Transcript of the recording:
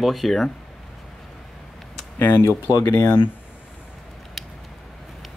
Here, and you'll plug it in.